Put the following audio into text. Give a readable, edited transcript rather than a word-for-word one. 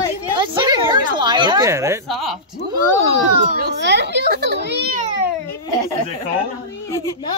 Look at yours, Laya. Look at it. Soft. Ooh, that feels weird. Is it cold? No.